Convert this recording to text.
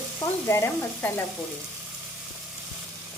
Spoon garam masala பொடி.